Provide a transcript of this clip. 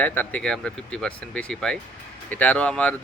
তার থেকে আমরা 50% বেশি পাই। এটা আরও আমার।